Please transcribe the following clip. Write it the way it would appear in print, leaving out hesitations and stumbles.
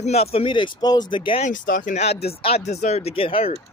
About for me to expose the gang stalking, I deserve to get hurt.